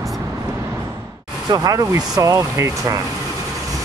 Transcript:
So how do we solve hate crime?